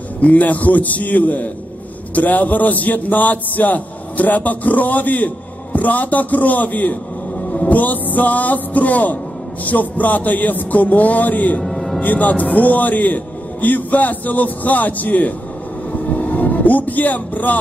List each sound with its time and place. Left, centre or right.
0.2 s a man's voice: left
11.6 s music: centre
12.0 s a man's voice: left
16.0 s vehicle: left